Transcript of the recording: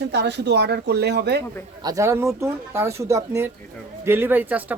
তারা শুধু অর্ডার করলেই হবে, আর যারা নতুন তারা শুধু আপনি ডেলিভারি চার্জটা।